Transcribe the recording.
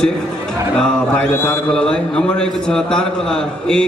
By the ताराखोलालाई number रहेको छ ताराखोला 1।